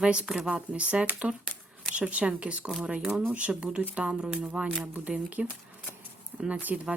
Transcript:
Весь приватний сектор Шевченківського району, чи будуть там руйнування будинків на ці